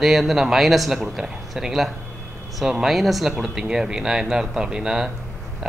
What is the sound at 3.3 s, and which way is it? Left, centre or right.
Speech, centre.